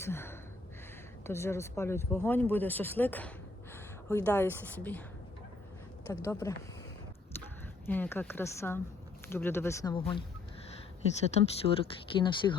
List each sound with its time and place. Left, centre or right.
0.0 s gasp: centre
1.3 s speech: centre
6.2 s speech: centre
7.9 s speech: centre
11.3 s speech: centre